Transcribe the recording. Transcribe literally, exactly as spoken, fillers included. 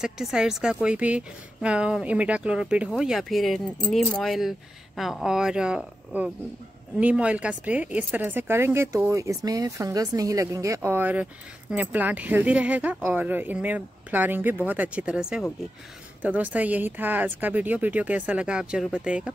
Insecticides का कोई भी इमिडाक्लोप्रिड हो या फिर नीम ऑयल और नीम ऑयल का स्प्रे इस तरह से करेंगे तो इसमें फंगस नहीं लगेंगे और प्लांट हेल्दी रहेगा और इनमें फ्लावरिंग भी बहुत अच्छी तरह से होगी। तो दोस्तों यही था आज का वीडियो। वीडियो कैसा लगा आप जरूर बताइएगा।